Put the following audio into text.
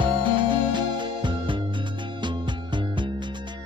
(no speech)